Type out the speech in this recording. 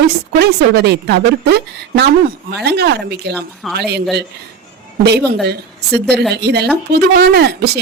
குறை சொல்வதை தவிர்த்து நாமும் வணங்க ஆரம்பிக்கலாம். ஆலயங்கள், தெய்வங்கள், சித்தர்கள் இதெல்லாம் பொதுவான விஷயம்.